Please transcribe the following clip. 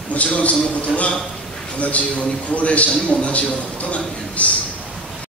もちろんそのことは同じように高齢者にも同じようなことが言えます。